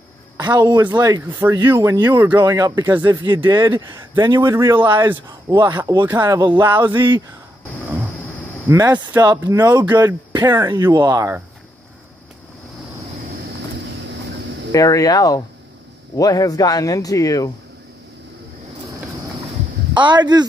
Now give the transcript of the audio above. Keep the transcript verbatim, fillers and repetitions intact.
How it was like for you when you were growing up, because if you did, then you would realize what, what kind of a lousy, messed up, no good parent you are. Ariel, what has gotten into you? I just